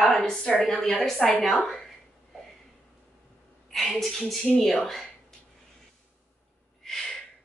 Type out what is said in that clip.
I'm just starting on the other side now. And continue.